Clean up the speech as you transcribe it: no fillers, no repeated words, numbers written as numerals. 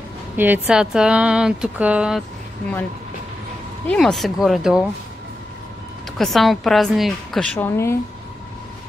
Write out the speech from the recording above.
Яйцата тук има се горе-долу. Тук само празни кашони.